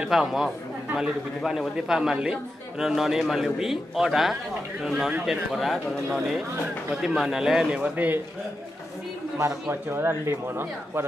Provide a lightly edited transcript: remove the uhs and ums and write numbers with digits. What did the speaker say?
ဖာမောမလီတဝီတဖာနေဝတိဖာမလီနော်နေမလီဝီအော်ဒါနော်တဲခေါ်ရာနော်နေဝတိမနာလဲနေဝတိမာကောချောဒါလီမောနော်။